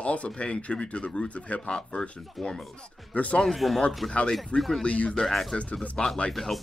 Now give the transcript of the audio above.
Also paying tribute to the roots of hip-hop first and foremost. Their songs were marked with how they'd frequently use their access to the spotlight to help